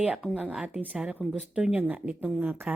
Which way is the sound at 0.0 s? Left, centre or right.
Right.